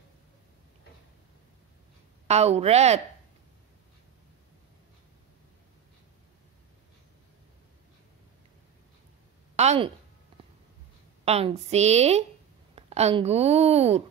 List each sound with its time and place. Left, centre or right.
2.2 s a woman's voice: centre
9.6 s a woman's voice: right
11.2 s a woman's voice: centre